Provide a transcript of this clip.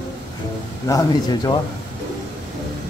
라면이 제일 좋아?